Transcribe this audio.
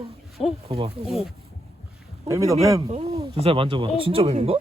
봐봐. 뱀이다, 뱀. 준사 만져봐. 진짜 뱀인가?